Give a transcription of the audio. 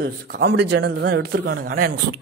Comedy சேனலில் தான் எடுத்திருக்கானுங்க. ஆனால் எனக்கு